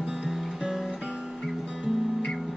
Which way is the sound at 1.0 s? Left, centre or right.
Right.